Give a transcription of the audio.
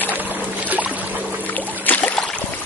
(no speech)